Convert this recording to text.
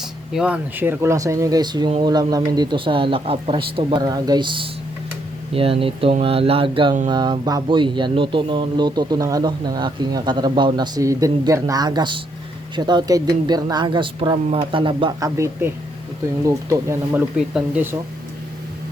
Yun, share ko lang sa inyo guys yung ulam namin dito sa Lock Up Resto Bar, guys. Yan, itong lagang baboy. Yan, luto to ng aking katrabaho na si Denver Naagas. Shout out kay Denver Naagas from Talaba, Cavite. Ito yung luto niya na malupitan guys, oh.